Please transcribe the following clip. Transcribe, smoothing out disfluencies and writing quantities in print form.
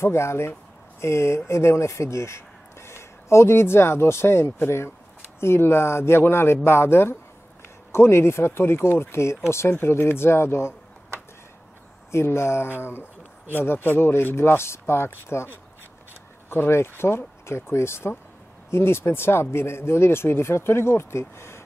Focale ed è un F10. Ho utilizzato sempre il diagonale Baader, con i rifrattori corti ho sempre utilizzato l'adattatore, il Glass Pact Corrector, che è questo, indispensabile, devo dire, sui rifrattori corti.